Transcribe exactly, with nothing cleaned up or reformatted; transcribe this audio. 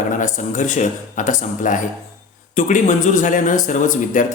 लागणारा संघर्ष आता संपला आहे. तुकडी मंजूर झाल्यानं सर्वच विद्यार्थ्यांना.